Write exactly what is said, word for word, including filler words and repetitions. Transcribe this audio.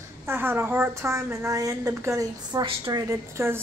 I had a hard time and I ended up getting frustrated because.